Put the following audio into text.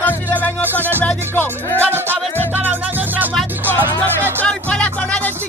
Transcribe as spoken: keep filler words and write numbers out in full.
Si le vengo con el médico, ya lo sabes, estaba hablando traumático. Yo que estoy por la zona del